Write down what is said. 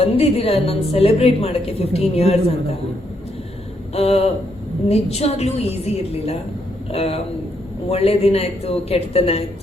ಬಂದಿದ್ದೀರಾ ನಾನು ಸೆಲೆಬ್ರೇಟ್ ಮಾಡೋಕ್ಕೆ 15 ಇಯರ್ಸ್ ಅಂತ. ನಿಜವಾಗ್ಲೂ ಈಸಿ ಇರಲಿಲ್ಲ. ಒಳ್ಳೆ ದಿನ ಇತ್ತು, ಕೆಟ್ಟ ದಿನ ಇತ್ತು.